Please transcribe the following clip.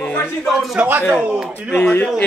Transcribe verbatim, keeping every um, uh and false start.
Na wacha.